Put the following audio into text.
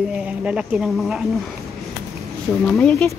Lalaki ng mga ano. So mamaya guys.